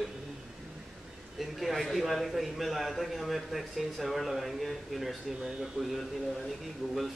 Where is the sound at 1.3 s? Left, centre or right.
Centre.